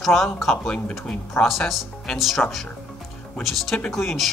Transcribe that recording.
Strong coupling between process and structure, which is typically ensured.